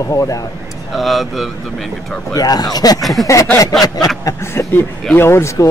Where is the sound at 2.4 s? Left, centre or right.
Left.